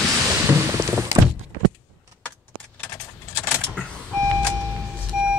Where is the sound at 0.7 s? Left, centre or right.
Right.